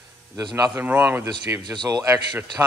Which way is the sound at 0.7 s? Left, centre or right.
Right.